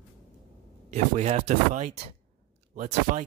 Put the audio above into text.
If we have to fight, let's fight.